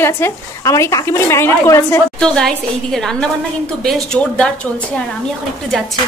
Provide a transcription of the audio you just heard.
গেছে, আমার এই কাকিমুনি ম্যারিনেট করেছে। তো গাইস এইদিকে রান্না বান্না কিন্তু বেশ জোরদার চলছে, আর আমি এখন একটু যাচ্ছি।